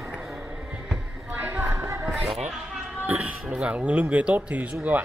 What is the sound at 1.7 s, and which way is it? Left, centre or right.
Music, right.